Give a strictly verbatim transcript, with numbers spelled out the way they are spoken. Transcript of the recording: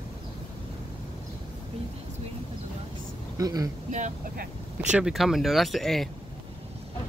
Are you guys waiting for the bus? Mm-mm. No? Okay. It should be coming though. That's the A. Oh,